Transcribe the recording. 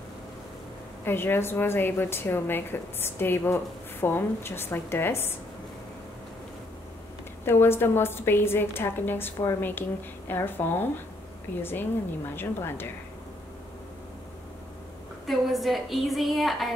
I just was able to make a stable foam just like this. That was the most basic techniques for making AirFoam using an immersion blender. That was the easy and